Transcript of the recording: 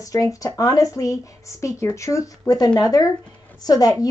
Strength to honestly speak your truth with another so that you